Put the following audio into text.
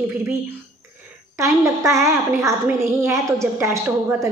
फिर भी टाइम लगता है, अपने हाथ में नहीं है, तो जब टेस्ट होगा तभी।